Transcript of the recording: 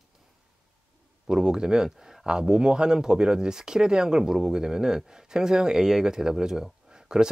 물어보게 되면, 아, 뭐뭐 하는 법이라든지 스킬에 대한 걸 물어보게 되면은 생성형 AI가 대답을 해줘요. 그렇지.